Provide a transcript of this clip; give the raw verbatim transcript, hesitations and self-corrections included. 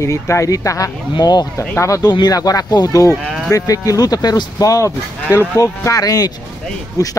Trairi estava morta, estava dormindo, agora acordou. O prefeito que luta pelos pobres, pelo povo carente. Gustavo.